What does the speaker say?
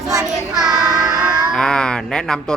สวัสดีค่ะ แนะนำตัว